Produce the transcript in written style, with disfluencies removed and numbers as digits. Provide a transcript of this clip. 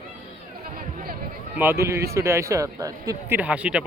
মাদুলি রিসোর্টে আইসা তৃপ্তির হাসিটা।